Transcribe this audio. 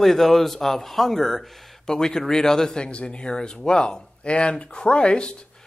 Those of hunger, but we could read other things in here as well. And Christ